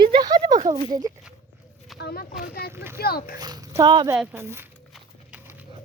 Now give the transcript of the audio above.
Biz de hadi bakalım dedik. Ama korkaklık yok. Tabii efendim.